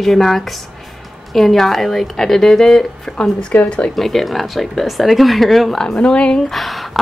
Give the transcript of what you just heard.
TJ Maxx. And yeah, I like edited it on VSCO to like make it match like the aesthetic of my room. I'm annoying.